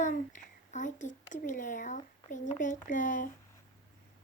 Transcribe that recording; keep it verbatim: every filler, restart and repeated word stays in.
Ay gitti bile ya. Beni bekle.